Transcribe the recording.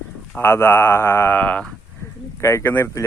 അതാ കഴിക്കുന്ന.